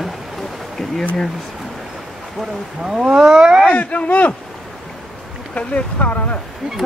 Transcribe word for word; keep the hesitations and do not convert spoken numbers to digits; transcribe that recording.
Get you here. Just. 我都哎，张木，开来卡上了。